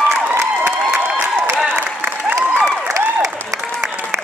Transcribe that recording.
Wow.